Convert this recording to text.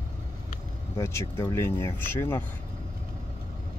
Датчик давления в шинах.